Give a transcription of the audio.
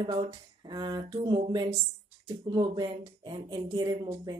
About two movements, Chipko movement and NDRF movement.